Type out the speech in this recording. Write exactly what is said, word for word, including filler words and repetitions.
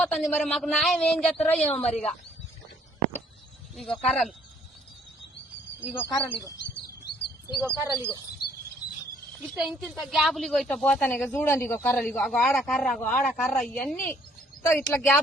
పోతుంది. మరి మాకు న్యాయం ఏం చేస్తారో ఏమో మరి. ఇక ఇగో కర్రలు, ఇగో కర్రలు, ఇగో ఇగో కర్రలు, ఇగో ఇట్లా ఇంత ఇంత గ్యాపులు, ఇగో ఇట్లా పోతాను. ఇక చూడండి, ఇగో కర్రలు, ఇగో అగో ఆడ కర్ర, అగో ఆడ కర్ర, ఇవన్నీ ఇట్లా గ్యాప్.